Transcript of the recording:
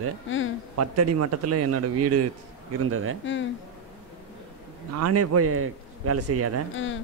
10 அடி மட்டத்தில் என்னோடய வீடு இருந்தது. நானே போய் வேலை செய்யாத.